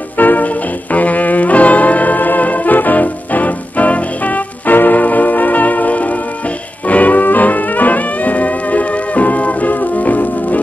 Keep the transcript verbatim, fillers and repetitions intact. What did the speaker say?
(no speech)